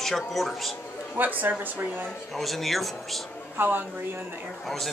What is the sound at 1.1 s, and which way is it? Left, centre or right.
Speech, right.